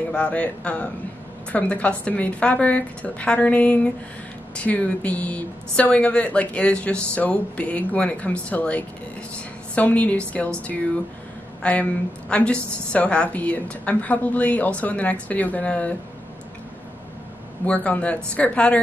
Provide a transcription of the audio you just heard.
About it, from the custom made fabric to the patterning to the sewing of it, like it is just so big when it comes to like so many new skills too. I'm just so happy, and I'm probably also in the next video gonna work on that skirt pattern.